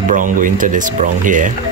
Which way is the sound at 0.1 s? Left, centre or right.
Right.